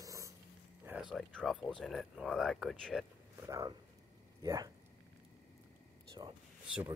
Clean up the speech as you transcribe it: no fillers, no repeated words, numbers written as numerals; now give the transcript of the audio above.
It has like truffles in it and all that good shit. But yeah. So super